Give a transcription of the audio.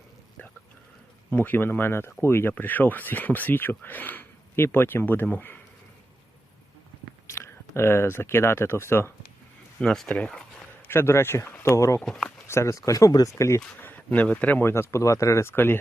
Так. Мухи на мене атакують, я прийшов, світлом свічу. І потім будемо закидати то все на стриг. Ще, до речі, того року все рискалем, рискалі не витримують, у нас по 2-3 рискалі.